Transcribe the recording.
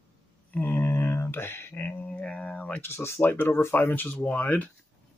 And like just a slight bit over 5 inches wide.